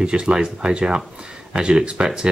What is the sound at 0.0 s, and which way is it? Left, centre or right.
Speech, right.